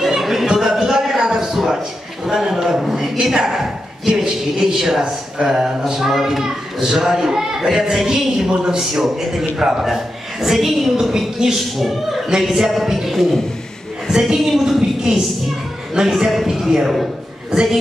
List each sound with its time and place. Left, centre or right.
0.0 s a sound: centre
2.2 s a woman's voice: centre
15.9 s a woman's voice: centre